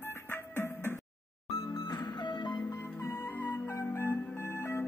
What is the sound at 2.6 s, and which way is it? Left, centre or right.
Music, left.